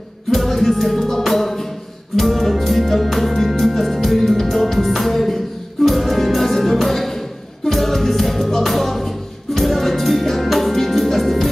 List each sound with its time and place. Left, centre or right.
0.3 s music: centre